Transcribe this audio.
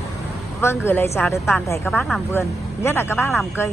Vâng, gửi lời chào đến toàn thể các bác làm vườn, nhất là các bác làm cây.